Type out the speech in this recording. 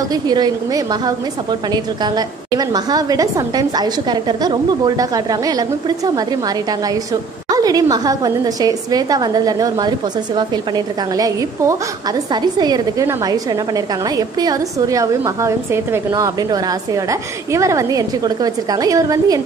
ஹீரோயினுக்குமே மகாவுக்குமே support பண்ணிட்டு இருக்காங்க. Even மகா விட சம்டைம்ஸ் ஐஷு கேரக்டர் தான் ரொம்ப போல்டாக காட்டுறாங்க. எல்லாருக்குமே பிடிச்ச மாதிரி மாறிட்டாங்க ஐஷு. ஆல்ரெடி மகாவுக்கு வந்து இந்த ஸ்வேதா வந்ததுலேருந்து ஒரு மாதிரி பொசசிவாக ஃபீல் பண்ணிட்டு இருக்காங்க இல்லையா? இப்போ அதை சரி செய்யறதுக்கு நம்ம ஐஷு என்ன பண்ணிருக்காங்கன்னா, எப்படியாவது சூர்யாவையும் மகாவையும் சேர்த்து வைக்கணும் அப்படின்ற ஒரு ஆசையோட இவரை வந்து என்ட்ரி கொடுக்க வச்சிருக்காங்க. இவர் வந்து